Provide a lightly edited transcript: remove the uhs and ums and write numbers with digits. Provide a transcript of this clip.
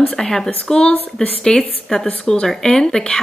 I have the schools, the states that the schools are in, the